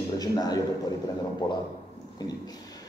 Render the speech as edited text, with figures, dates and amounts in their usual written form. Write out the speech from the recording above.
Gennaio per poi riprendere un po' la... Quindi.